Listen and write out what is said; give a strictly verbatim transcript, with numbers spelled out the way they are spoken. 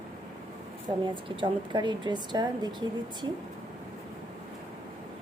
তো আমি আজকে চমৎকার এই ড্রেসটা দেখিয়ে দিচ্ছি।